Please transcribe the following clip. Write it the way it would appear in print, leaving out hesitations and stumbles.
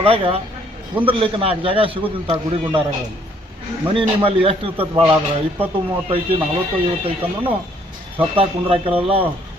ಆದಾಗ ಕುಂದ್ರಲಿಕ್ಕೆ ನಾಲ್ಕು ಜಾಗ ಸಿಗುದಿಂಥ ಗುಡಿ ಗುಂಡಾರಗಳಲ್ಲಿ. ಮನೆ ನಿಮ್ಮಲ್ಲಿ ಎಷ್ಟು ಇರ್ತೈತೆ ಭಾಳ ಆದ್ರೆ 20 30 ಐತಿ, 40 50 ಐತಿ ಅಂದ್ರೂ ಸತ್ತ ಕುಂದ್ರಾಕಿರಲ್ಲ.